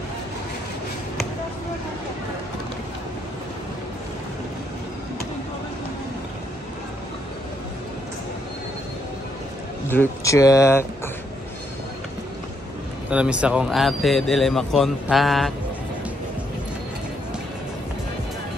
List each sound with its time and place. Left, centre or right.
9.8 s speech: centre
13.1 s speech: centre